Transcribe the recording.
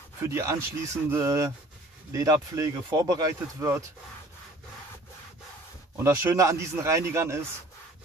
für die anschließende Lederpflege vorbereitet wird. Und das Schöne an diesen Reinigern ist,